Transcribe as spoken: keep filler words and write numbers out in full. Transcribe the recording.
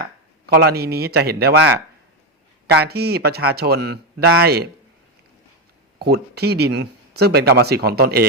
กรณีนี้จะเห็นได้ว่าการที่ประชาชนได้ ขุดที่ดินซึ่งเป็นกรรมสิทธิ์ของตนเอง